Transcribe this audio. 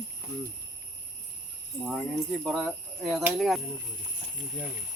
മാങ്ങഞ്ചി ഇവിടെ ഏതായാലും.